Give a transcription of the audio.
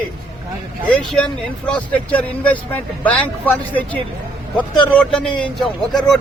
Asian Infrastructure Investment Bank funds తెచ్చి కొత్త రోడ్లని వేయించాం. ఒక రోడ్డు.